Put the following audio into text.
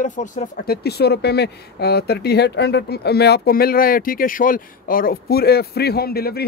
सिर्फ और सिर्फ 3800 रुपये में 3800 में आपको मिल रहा है, ठीक है। शॉल और पूरे free home delivery.